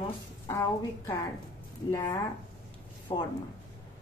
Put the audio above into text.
Vamos a ubicar la forma.